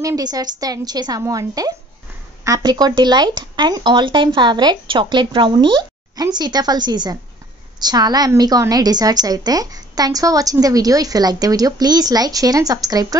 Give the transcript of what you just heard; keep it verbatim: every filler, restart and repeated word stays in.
మేము డిజర్ట్స్తో ఎండ్ చేసాము అంటే apricot delight and all time favourite chocolate brownie and Sitaphal season. చాలా యమ్మీగా ఉన్నాయి desserts అయితే. Thanks for watching the video. If you like the video, please like, share and subscribe to.